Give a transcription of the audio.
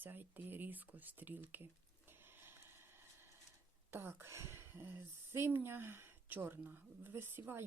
Йти різко в стрілки. Так, зимня чорна. Висіваю.